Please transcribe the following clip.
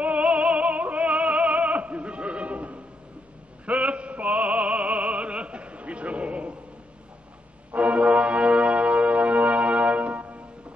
Che fare? Dicelo.